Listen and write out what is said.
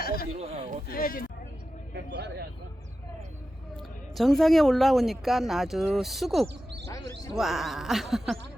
정상에 올라오니까 아주 수국. 와.